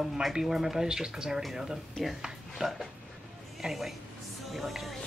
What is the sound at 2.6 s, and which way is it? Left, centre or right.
Speech, right.